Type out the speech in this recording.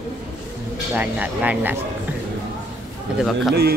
Vernel, Vernel. Hadi bakalım.